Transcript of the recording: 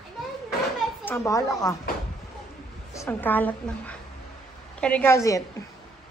Ah, bahala ka. Isang kalat lang. Kerry, how's it?